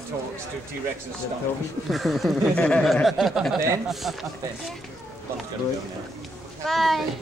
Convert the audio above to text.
Talks to T-Rex's stomach. Ben? Ben. Mom's gotta go now. Bye.